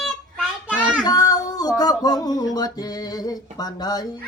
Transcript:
ถ้าเจ้าก็คงบ่เจ็บปานใด